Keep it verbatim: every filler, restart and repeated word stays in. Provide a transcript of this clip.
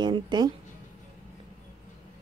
Siguiente.